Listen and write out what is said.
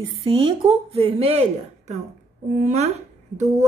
E 5 vermelha. Então, 1, 2,